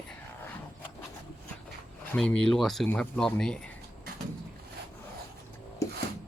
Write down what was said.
ไม่มีรั่วซึมครับรอบนี้